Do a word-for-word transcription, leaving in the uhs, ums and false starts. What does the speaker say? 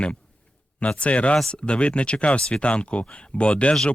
На цей раз Давид не чекав світанку, бо одержав.